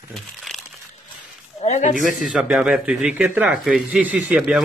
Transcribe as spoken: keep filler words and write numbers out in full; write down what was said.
Ragazzi, Quindi questi abbiamo aperto i Trick e Track, vedi? Sì, sì, sì, abbiamo.